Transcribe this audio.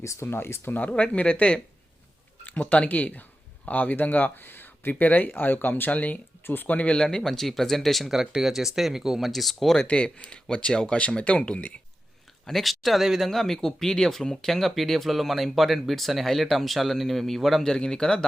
ఇస్తున్నారు. రైట్, మీరైతే మొత్తానికి ఆ విధంగా ప్రిపేర్ అయ్యి ఆ యొక్క అంశాల్ని చూసుకొని వెళ్ళండి. మంచి ప్రజెంటేషన్ కరెక్ట్గా చేస్తే మీకు మంచి స్కోర్ అయితే వచ్చే అవకాశం అయితే ఉంటుంది. నెక్స్ట్ అదేవిధంగా మీకు పీడిఎఫ్లు, ముఖ్యంగా పీడిఎఫ్లలో మన ఇంపార్టెంట్ బిట్స్ అని హైలైట్ అంశాలని మేము ఇవ్వడం జరిగింది కదా.